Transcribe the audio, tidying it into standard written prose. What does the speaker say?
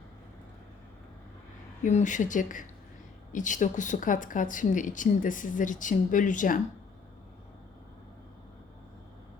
Yumuşacık, iç dokusu kat kat. Şimdi içini de sizler için böleceğim.